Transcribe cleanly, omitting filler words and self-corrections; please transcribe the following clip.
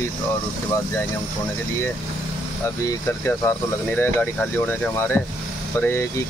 और उसके बाद जाएंगे हम सोने के लिए। अभी कल के आसार तो लग नहीं रहे गाड़ी खाली होने के हमारे, पर ये कि।